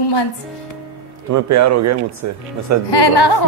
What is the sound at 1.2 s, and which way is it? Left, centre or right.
Speech, right.